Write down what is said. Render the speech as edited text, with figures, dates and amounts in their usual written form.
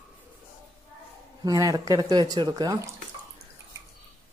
ഇങ്ങനെ ഇടയ്ക്കിടയ്ക്ക് വെച്ച് കൊടുക്കുക.